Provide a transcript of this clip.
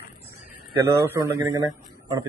ജലദോഷം ഉണ്ടെങ്കിൽ ഇങ്ങനെ.